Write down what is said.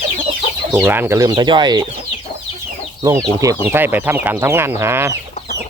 ลูกหลานก็เริ่มทยอย ลงกรุงเทพกรุงไทยไปทำการทำงานหา